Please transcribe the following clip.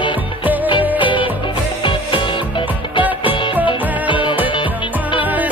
Hey, what's the matter with your mind?